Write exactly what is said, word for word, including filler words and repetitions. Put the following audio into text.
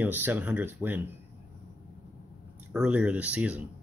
seven hundredth win earlier this season.